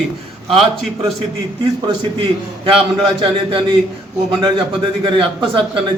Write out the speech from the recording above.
आजची परिस्थिती तीच परिस्थिती ह्या मंडळाच्या नेत्यांनी व मंडळाच्या पदाधिकारी आत्मसात करण्याची.